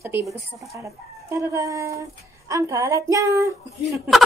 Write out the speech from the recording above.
Sa table kasi sobrang kalat. Tarara! Ang kalat niya!